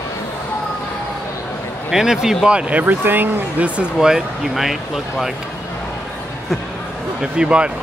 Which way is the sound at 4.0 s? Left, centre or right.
Centre.